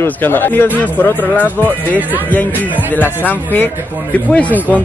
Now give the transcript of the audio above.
Buscando. Amigos míos, por otro lado de este tianguis de la Sanfe, te puedes encontrar.